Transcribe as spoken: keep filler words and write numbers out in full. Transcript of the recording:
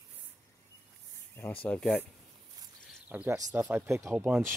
You know, so I've got, I've got stuff. I picked a whole bunch.